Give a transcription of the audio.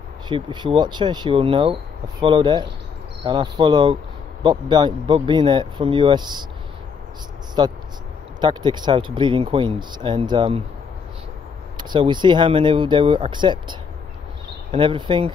If you watch her, she will know. I follow that, and I follow Bob Binnette from US Tactics how to breeding queens, and so we see how many they will accept and everything.